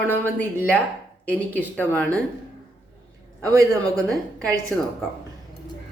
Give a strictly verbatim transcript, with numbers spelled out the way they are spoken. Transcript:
എനിക്കിഷ്ടമാണ്. അപ്പോൾ ഇത് നമുക്കൊന്ന് കഴിച്ചു നോക്കാം.